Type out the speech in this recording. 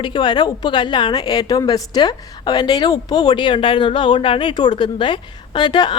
പൊടിക്ക് പകരം ഉപ്പ് കല്ലാണ് ഏറ്റവും ബെസ്റ്റ്. അപ്പോൾ എന്റെ കയ്യിൽ ഉപ്പ് പൊടിയേ ഉണ്ടായിരുന്നുള്ളൂ, അതുകൊണ്ടാണ് ഇട്ട് കൊടുക്കുന്നത്. എന്നിട്ട്